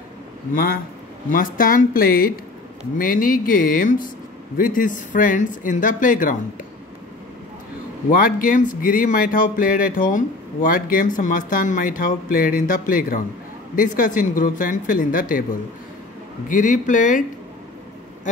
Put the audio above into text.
Mastan played many games with his friends in the playground. What games Giri might have played at home? What games Mastan might have played in the playground? Discuss in groups and fill in the table. Giri played.